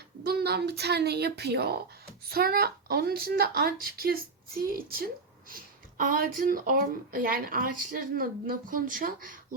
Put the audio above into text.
Bundan bir tane yapıyor. Sonra onun için de ağaç kestiği için yani ağaçların adına konuşan.